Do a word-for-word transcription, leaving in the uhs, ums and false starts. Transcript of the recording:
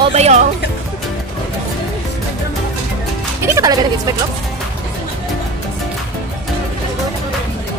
Bayong. Hindi ka talaga nag-expect, no?